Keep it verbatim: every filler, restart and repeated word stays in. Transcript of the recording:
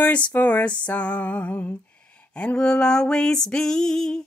Yours for a song, and will always be.